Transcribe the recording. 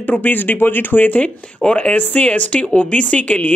Rupees deposit हुए थे और SC ST OBC के लिए।